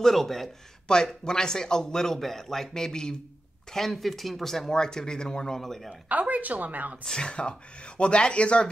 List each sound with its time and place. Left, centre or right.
0.0 s speech: centre
0.8 s a man's voice: centre
3.7 s a man's voice: centre
5.6 s a man's voice: centre
6.0 s a woman's voice: right
7.1 s speech: left